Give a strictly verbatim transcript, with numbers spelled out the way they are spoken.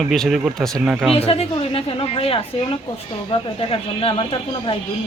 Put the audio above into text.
বিয়ে শাদী করতেছেন না কারণ? বিয়ে শাদী করি না কেন ভাই, আছে অনেক কষ্ট অভাব, টাকার জন্য। আমার তার কোনো ভাই বোন।